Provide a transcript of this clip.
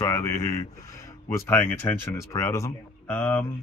Australia who was paying attention is proud of them.